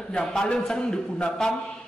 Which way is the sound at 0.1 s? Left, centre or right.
Centre.